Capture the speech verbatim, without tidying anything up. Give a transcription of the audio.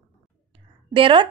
There are